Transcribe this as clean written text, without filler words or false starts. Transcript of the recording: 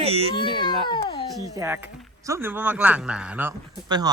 ขี้ละขี้แจก ซุมนี่บ่มักล้างหน้าเนาะไปหอ